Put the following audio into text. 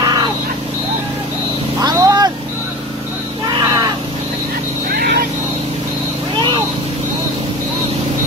Bangun.